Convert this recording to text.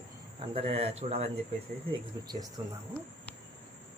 అందరు చూడాలని చెప్పేసి ఎగ్జిబిట్ చేస్తున్నాము.